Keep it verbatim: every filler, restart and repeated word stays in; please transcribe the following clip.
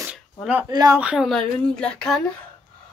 Voilà, là après on a le nid de la canne.